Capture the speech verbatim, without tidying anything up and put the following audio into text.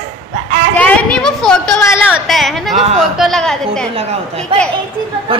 नहीं, वो फोटो वाला होता है, है ना, जो हाँ, फोटो लगा देते हैं। फोटो लगा होता है। ठीक है। एक चीज बताऊं?